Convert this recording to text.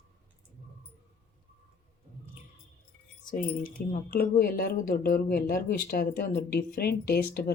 So ಈ ರೀತಿ ಮಕ್ಳಿಗೂ ಎಲ್ಲರಿಗೂ ದೊಡ್ಡವ್ರಿಗೂ ಎಲ್ಲರಿಗೂ ಇಷ್ಟ ಆಗುತ್ತೆ. ಒಂದು ಡಿಫ್ರೆಂಟ್ ಟೇಸ್ಟ್.